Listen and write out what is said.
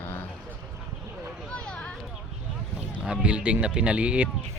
Mga building na pinaliit.